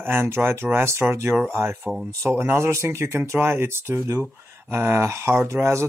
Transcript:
And try to restart your iPhone. So another thing you can try is to do hard reset.